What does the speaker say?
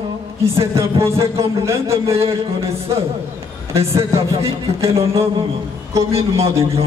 Qui s'est imposé comme l'un des meilleurs connaisseurs de cette Afrique que l'on nomme communément des Grands.